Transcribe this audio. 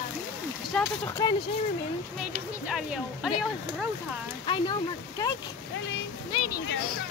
Staat er toch Kleine Zeemeermin? Nee, het is niet Ariel. Ariel heeft rood haar. I know, maar kijk. Nee, Nienke.